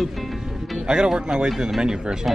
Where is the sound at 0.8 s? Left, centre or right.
Right.